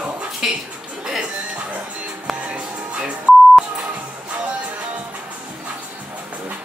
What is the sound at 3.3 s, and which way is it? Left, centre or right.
Beep, right.